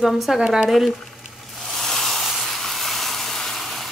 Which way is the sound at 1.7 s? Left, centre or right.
Centre.